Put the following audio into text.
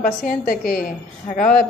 Paciente que acaba de